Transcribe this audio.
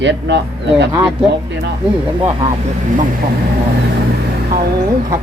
7เนาะแล้วก็ 57 16นี่เนาะ นี่เห็นว่า57มั่งคล่องเขาคัก